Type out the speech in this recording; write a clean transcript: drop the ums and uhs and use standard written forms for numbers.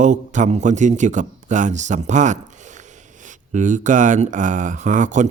ทำคอนเทนต์เกี่ยวกับการสัมภาษณ์ หรือการหาคอน